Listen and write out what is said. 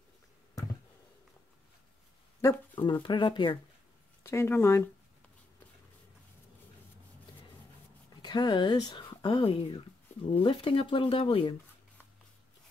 Nope, I'm going to put it up here. Change my mind. Because, oh, you lifting up little devil, you.